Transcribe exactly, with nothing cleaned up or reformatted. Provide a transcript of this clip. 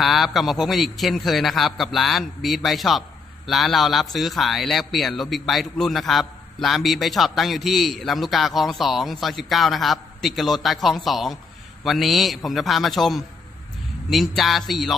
ครับกลับมาพบกันอีกเช่นเคยนะครับ กับร้าน Beat Bike Shop ร้านเรารับซื้อขายแลกเปลี่ยนรถบิ๊กไบค์ทุกรุ่นนะครับ ร้าน Beat Bike Shop ตั้งอยู่ที่ลำลูกกาคลอง สอง ซอย สิบเก้า นะครับ ติดกับโลตัสคลอง สอง วันนี้ผมจะพามาชม นินจา สี่ร้อย